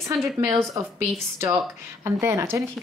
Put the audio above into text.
600 mils of beef stock, and then I don't know if you